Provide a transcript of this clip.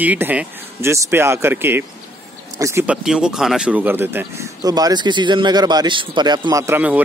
कीट हैं जिस पे आकर के इसकी पत्तियों को खाना शुरू कर देते हैं। तो बारिश के सीजन में अगर बारिश पर्याप्त मात्रा में हो